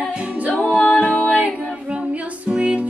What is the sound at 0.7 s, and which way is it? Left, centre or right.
Music, left.